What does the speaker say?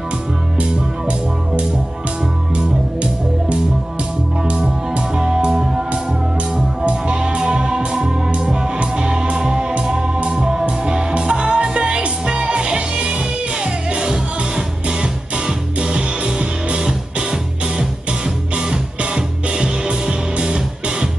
Oh, it makes me.